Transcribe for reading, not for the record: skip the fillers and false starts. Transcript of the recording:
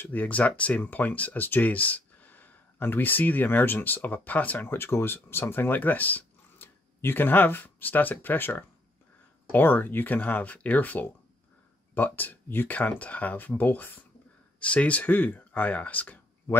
The exact same points as Jay's. And we see the emergence of a pattern which goes something like this. You can have static pressure, or you can have airflow, but you can't have both. Says who, I ask?